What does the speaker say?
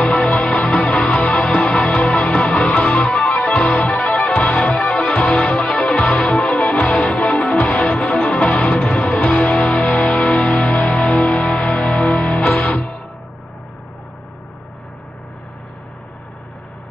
(no speech)